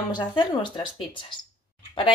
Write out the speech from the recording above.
Vamos a hacer nuestras pizzas. Para